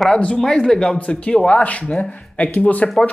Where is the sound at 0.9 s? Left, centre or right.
Left.